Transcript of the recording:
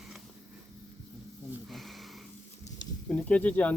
분이 깨지지 않.